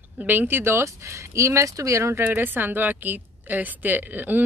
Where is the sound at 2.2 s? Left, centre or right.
Right.